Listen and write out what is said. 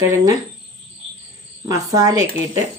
കിഴങ്ങ് മസാലയൊക്കെ ഇട്ട്.